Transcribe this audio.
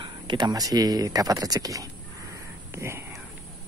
Kita masih dapat rezeki. Oke.